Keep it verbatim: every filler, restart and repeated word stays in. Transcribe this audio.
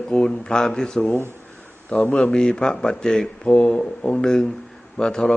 กูลพราหมณ์ที่สูง ต่อเมื่อมีพระปัจเจกโพองค์หนึ่งมาทร